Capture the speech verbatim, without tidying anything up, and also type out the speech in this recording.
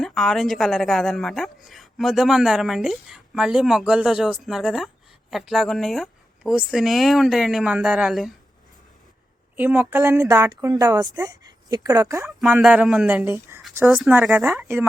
Orange colour కాదనమాట, ముద్ద మందారం అండి. మళ్ళీ మొగ్గలతో చూస్తున్నారు కదా ఎట్లాగున్నాయో, పూస్తూనే ఉంటాయండి మందారాలు. ఈ మొక్కలన్నీ దాటుకుంటా వస్తే ఇక్కడ ఒక మందారం ఉందండి, చూస్తున్నారు కదా ఇది.